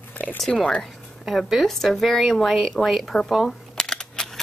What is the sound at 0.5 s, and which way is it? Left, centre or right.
Speech, left.